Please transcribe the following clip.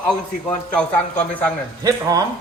เอาจังซี่ก่อนเจ้าสั่งตอนไปสั่งนั่น เห็ดหอม